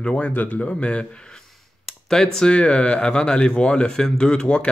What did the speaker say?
Loin de là, mais peut-être, tu sais, avant d'aller voir le film 2, 3,